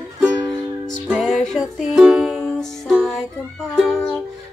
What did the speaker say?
Special things I compile.